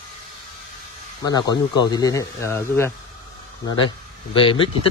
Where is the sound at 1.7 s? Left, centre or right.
Centre.